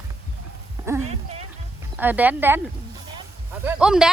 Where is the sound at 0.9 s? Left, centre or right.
Centre.